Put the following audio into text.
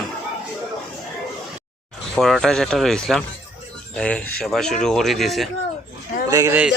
পরোটা যেটা রয়েছিলাম, তাই সেবা শুরু করে দিয়েছে। দেখে।